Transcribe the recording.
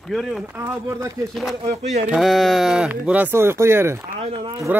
Görüyorsun. Aha burada keçiler uyku yeri. He, burası uyku yeri. Aynen.